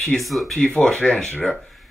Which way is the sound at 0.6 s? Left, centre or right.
Centre.